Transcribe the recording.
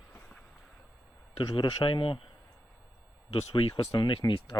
Тож вирушаємо до своїх основних місць.